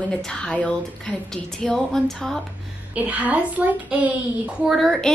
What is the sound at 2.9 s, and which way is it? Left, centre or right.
A child's voice, centre.